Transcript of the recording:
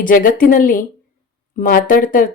ಜಗತ್ತಿನಲ್ಲಿ ಮಾತಾಡ್ತಾ.